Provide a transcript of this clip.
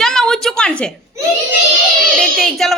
ઊંચું કોણ છે? રિતિક. ચલો.